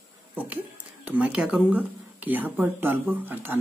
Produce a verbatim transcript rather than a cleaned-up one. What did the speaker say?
Okay, तो मैं क्या करूँगा कि यहाँ पर ट्वेल्व अर्थात।